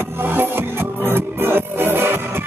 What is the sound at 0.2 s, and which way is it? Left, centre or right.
Music, right.